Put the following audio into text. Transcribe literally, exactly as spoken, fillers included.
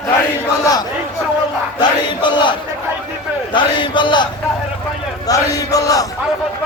দাড়ি পাল্লা, দাড়ি পাল্লা, দাড়ি পাল্লা, দাড়ি পাল্লা।